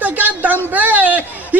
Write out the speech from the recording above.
Che cantan bene.